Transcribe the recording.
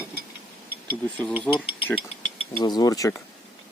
Тут ось зазорчик, зазорчик.